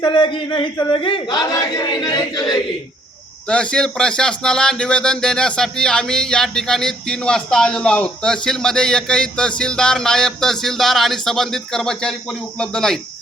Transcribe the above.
चलेगी, नहीं चलेगी. तहसील प्रशासनाला निवेदन देण्यासाठी आम्ही या ठिकाणी 3 वाजता आलेलो आहोत. तहसीलमध्ये एकही तहसीलदार, नायब तहसीलदार आणि संबंधित कर्मचारी कोणी उपलब्ध नाहीत.